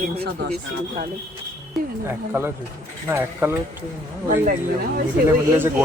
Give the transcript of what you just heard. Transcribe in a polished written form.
310 টাকা। ভালো। এক কালার না, এক কালার ভালো লাগবে না? মিডলে মিডলে যে।